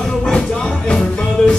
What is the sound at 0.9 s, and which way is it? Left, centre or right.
Music, centre.